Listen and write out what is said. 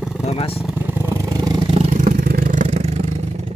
Oh, Mas.